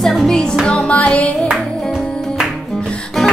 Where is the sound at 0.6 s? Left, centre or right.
Left.